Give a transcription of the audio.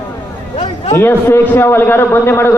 Yes శేషావళి గారు బొందిమడుగు.